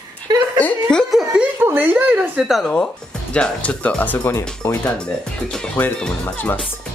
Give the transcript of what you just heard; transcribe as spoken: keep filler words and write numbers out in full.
え、服ピンポンでイライラしてたの？じゃあちょっとあそこに置いたんで、ちょっと吠えると思うんで待ちます。